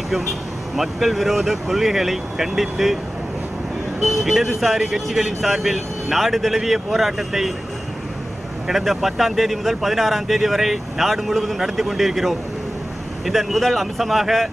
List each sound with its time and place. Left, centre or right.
0.7 s speech: centre
4.0 s speech: centre
8.6 s speech: centre